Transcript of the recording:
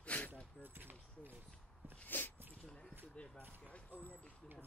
To their backyard from those trails. It connects to their backyard. Oh yeah, there's a